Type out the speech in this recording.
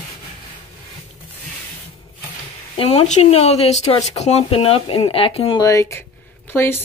And once you know this starts clumping up and acting like place.